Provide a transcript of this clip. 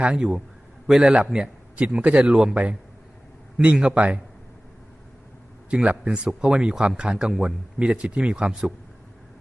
ค้างอยู่ เวลาหลับเนี่ย จิตมันก็จะรวมไป นิ่งเข้าไป จึงหลับเป็นสุขเพราะไม่มีความค้างกังวล มีแต่จิตที่มีความสุข